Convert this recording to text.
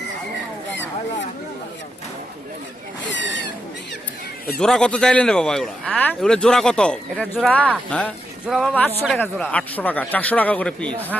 জোড়া কত চাইলেন রে বাবা এগুলা? হ্যাঁ? এগুলো জোড়া কত? এটা জোড়া? হ্যাঁ, জোড়া বাবা 800 টাকা জোড়া। 800 টাকা, 400 টাকা করে পিস।